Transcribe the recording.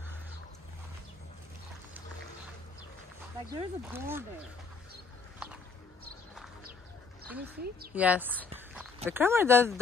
Like there is a door there. Can you see? Yes. The camera